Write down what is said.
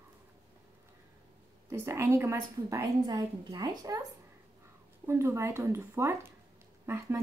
Dass der einigermaßen von beiden Seiten gleich ist und so weiter und so fort. Macht man.